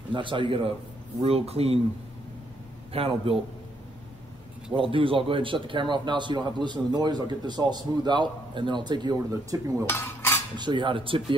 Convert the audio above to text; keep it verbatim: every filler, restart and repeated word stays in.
And that's how you get a real clean panel built. What I'll do is I'll go ahead and shut the camera off now so you don't have to listen to the noise. I'll get this all smoothed out, and then I'll take you over to the tipping wheel and show you how to tip the